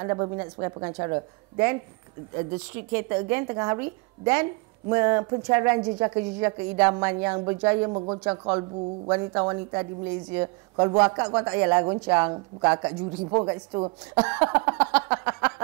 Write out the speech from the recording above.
Anda berminat sebagai pengacara. Then the street theatre again tengah hari. Then pencarian jejaka-jejaka idaman yang berjaya menggoncang kolbu wanita-wanita di Malaysia. Kolbu akak kau tak payahlah goncang. Bukan akak juri pun kat situ.